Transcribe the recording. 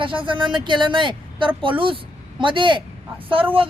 प्रशासनानं केलं नाही तर पलूसमध्ये सर्व.